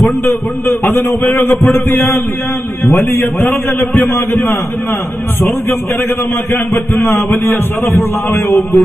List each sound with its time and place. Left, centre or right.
0.2 s a man's voice: left
2.8 s a man's voice: left
6.5 s a man's voice: left